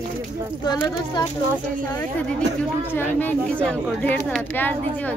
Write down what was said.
तो हेलो दोस्तों, आप लोगों का स्वागत है दीदी के यूट्यूब चैनल में। इनके चैनल को ढेर सारा प्यार दीजिए और।